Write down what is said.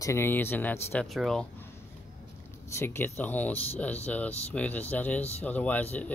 Continue using that step drill to get the hole as smooth as that is. Otherwise, it